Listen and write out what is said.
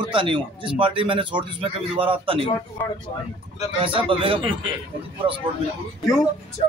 करता नहीं हूँ। जिस पार्टी मैंने छोड़ दी उसमें कभी दोबारा आता नहीं हूँ। तो ऐसा भव्य का पूरा सपोर्ट बिल्कुल। क्यों?